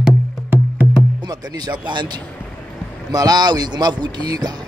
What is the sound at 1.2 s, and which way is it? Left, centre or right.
Speech, right.